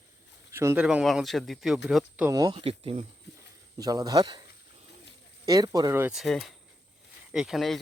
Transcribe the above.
সুন্দর এবং বাংলাদেশের দ্বিতীয় বৃহত্তম কৃত্রিম জলাধার। এরপরে রয়েছে এইখানে এই।